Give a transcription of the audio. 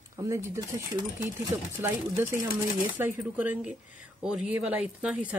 हमने जिधर से शुरू की थी तो सिलाई उधर से ही हम ये सिलाई शुरू करेंगे और ये वाला इतना हिस्सा।